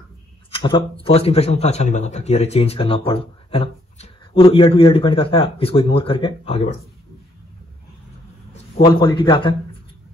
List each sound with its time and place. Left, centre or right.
0.5 s a man's voice: centre
8.8 s a man's voice: centre